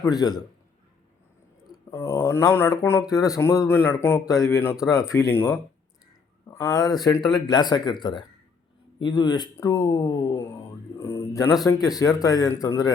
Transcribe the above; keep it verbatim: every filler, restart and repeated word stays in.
Bridge ಅದು. ನಾವು ನಡ್ಕೊಂಡು ಹೋಗ್ತಿದ್ರೆ ಸಮುದ್ರದ ಮೇಲೆ ನಡ್ಕೊಂಡು ಹೋಗ್ತಾ ಇದೀವಿ ಅನ್ನೋ ಥರ ಫೀಲಿಂಗು. ಆದರೆ ಸೆಂಟ್ರಲ್ಲಿ ಗ್ಲಾಸ್ ಹಾಕಿರ್ತಾರೆ. ಇದು ಎಷ್ಟು ಜನಸಂಖ್ಯೆ ಸೇರ್ತಾ ಇದೆ ಅಂತಂದರೆ.